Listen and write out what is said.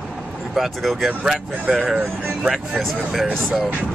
We about to go get breakfast with her. So.